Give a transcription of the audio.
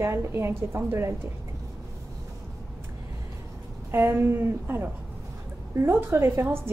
Et inquiétante de l'altérité. Alors, l'autre référence